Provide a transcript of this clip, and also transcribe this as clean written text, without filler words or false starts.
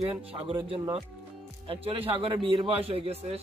সাগরের জন্য। অ্যাকচুয়ালি সাগরের বিয়ের বয়স হয়ে গেছে।